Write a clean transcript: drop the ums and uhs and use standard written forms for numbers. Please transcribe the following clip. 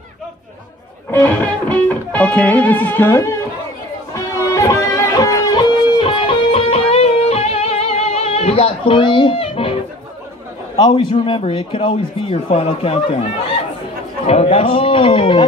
Okay, this is good. We got three. Always remember, it could always be your final countdown. Oh, that's